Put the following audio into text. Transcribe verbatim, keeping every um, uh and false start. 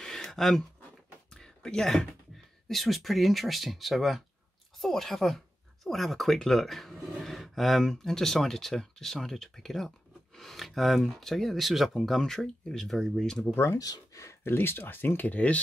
Um, but yeah, this was pretty interesting. So uh, I thought I'd have a thought I'd have a quick look, um, and decided to decided to pick it up. Um, so yeah, this was up on Gumtree. It was a very reasonable price. At least I think it is.